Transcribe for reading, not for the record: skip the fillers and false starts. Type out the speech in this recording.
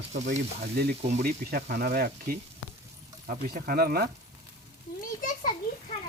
मस्तपैकी भाजलेली कोंबडी पिशा खाणार आहे अख्खी. हा पिशा खाणार ना? मी तर सगळी खाणार.